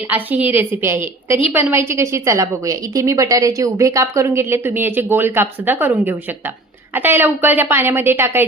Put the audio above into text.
अशी ही रेसिपी आहे. तर ही बनवायची कशी, चला बघूया. इथे मी बटाट्याचे उभे काप करून घेतले, तुम्ही याचे गोल काप सुद्धा करून घेऊ शकता. आता याला उकळत्या पाण्यामध्ये टाकायचे.